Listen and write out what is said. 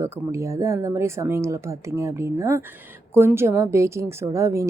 வைக்க முடியாது. அந்த மாதிரி சமயங்களை பார்த்தீங்க அப்படின்னா கொஞ்சமாக பேக்கிங் சோடா.